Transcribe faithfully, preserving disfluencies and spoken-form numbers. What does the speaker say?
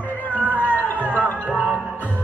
สร้างความ